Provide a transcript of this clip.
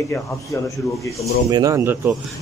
कि हब्स आना शुरू हो गई कमरों में ना अंदर। तो।